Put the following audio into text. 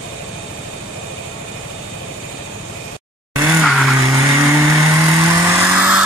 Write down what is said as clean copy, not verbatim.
(no speech)